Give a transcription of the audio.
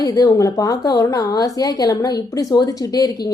இது உங்களை பார்க்க வரணும்னு ஆசையா கிளம்புனா இப்படி சோதிச்சுக்கிட்டே இருக்கீங்க.